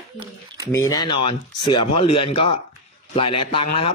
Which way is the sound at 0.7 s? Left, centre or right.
Centre.